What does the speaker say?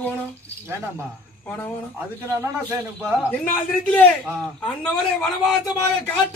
வேணாம். வேண்டாமா? வேணாம் வேணாம். அதுக்கு நான் என்ன செய்யணும்ப்பா? என்னால் திருத்திலே அன்னவரே வனவாசமாக காட்டு.